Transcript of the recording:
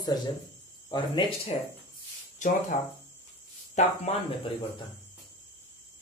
उत्सर्जन। और नेक्स्ट है चौथा, तापमान में परिवर्तन।